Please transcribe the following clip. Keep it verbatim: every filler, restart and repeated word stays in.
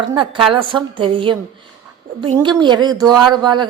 கலசம் தெரியும். இங்கும் இரு துவாரபாலகர்.